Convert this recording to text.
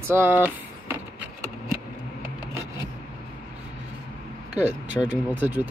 It's off. Good. Charging voltage with